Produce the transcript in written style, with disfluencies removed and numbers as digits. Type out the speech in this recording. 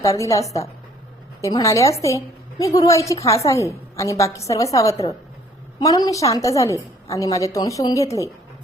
नकार दिला असता. ते म्हणाले असते, मी गुरुआईची खास आहे आणि बाकी सर्व सावत्र. म्हणून मी शांत झाले आणि माझे तोंड शिवून घेतले.